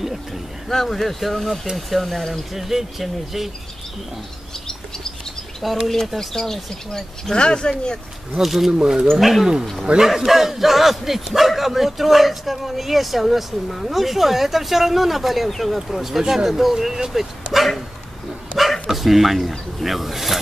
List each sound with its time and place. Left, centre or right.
0.7 s speech: centre
2.5 s speech: centre
5.7 s speech: centre
6.1 s speech: centre
8.4 s speech: centre